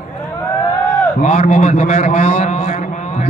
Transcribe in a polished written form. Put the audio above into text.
Khan Muhammad Zubair Khan.